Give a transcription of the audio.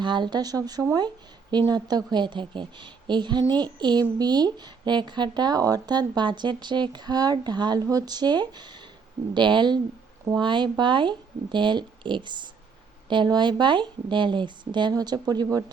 ঢালটা সবসময় ঋণাত্মক হয়ে থাকে। এখানে এবি রেখাটা অর্থাৎ বাজেট রেখার ঢাল হচ্ছে del Y by del X, del Y by del X, del হচ্ছে পরিবর্তন।